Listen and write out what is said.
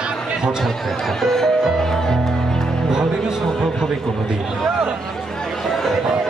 হঠাৎ দেখা, ভাবিনি সম্ভব হবে কোনোদিন।